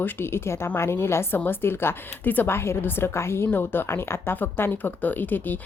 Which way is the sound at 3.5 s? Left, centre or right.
Left.